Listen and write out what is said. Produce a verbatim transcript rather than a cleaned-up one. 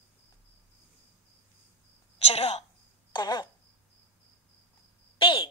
Çira. Gulop. Big.